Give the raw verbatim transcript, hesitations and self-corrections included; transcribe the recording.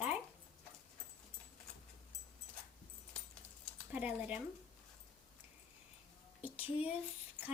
Paralarım. iki yüz.